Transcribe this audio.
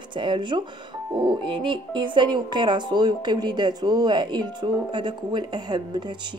تعالجوا. ويعني إنسان يوقي راسو، يوقي وليداتو، عائلته، هذاك هو الأهم من هادشي.